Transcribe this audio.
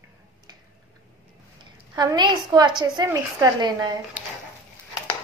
हमने इसको अच्छे से मिक्स कर लेना है।